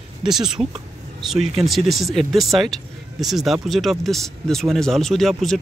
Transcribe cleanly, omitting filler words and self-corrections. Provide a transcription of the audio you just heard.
This is hook. So you can see this is at this side. This is the opposite of this. This one is also the opposite.